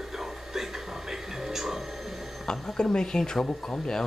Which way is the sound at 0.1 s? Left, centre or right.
Centre.